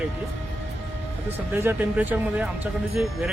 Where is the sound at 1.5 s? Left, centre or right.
Centre.